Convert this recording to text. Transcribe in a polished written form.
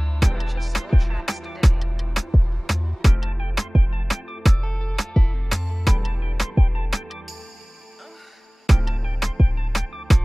Purchase your tracks today.